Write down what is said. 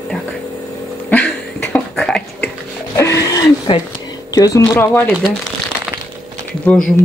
Так. Там Катька. Кать, тебя замуровали, да? Тебя же.